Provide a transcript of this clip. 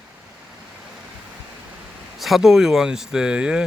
사도 요한 시대에.